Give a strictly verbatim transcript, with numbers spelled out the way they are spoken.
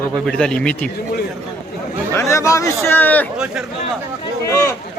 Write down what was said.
रुपये बीट झाली मेथी. बावीसशे.